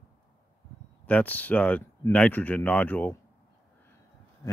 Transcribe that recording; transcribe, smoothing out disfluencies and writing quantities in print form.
That's nitrogen nodule.